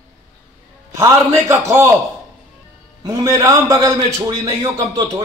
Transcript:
हारने का खौफ, मुंह में राम बगल में छुरी, नहीं हो कम तो थोड़ी।